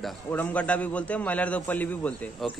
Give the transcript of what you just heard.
उड़मगड्डा भी बोलते हैं, मैलारदेवपल्ली भी बोलते हैं। ओके।